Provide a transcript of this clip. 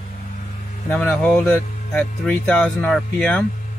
And I'm going to hold it at 3,000 RPM.